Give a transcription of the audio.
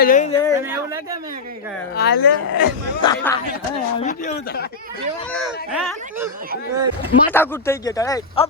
જોઈ લે. તને એવું લાગે મેં કઈ હાલે. માથાકૂટ થઈ ગયો તારે. અપ.